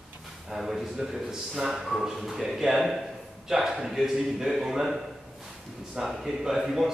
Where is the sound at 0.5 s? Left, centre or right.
Centre.